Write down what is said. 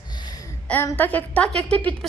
Так як ти підписав.